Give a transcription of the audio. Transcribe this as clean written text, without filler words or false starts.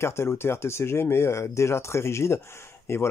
Cartes LOTR TCG, mais déjà très rigide. Et voilà.